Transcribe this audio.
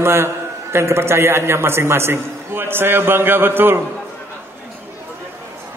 Dan kepercayaannya masing-masing. Buat saya bangga betul.